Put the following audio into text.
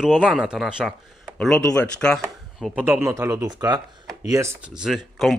Skonstruowana ta nasza lodóweczka, bo podobno ta lodówka jest z